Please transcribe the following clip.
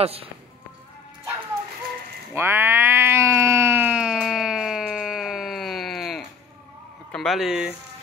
Wang. Kembali.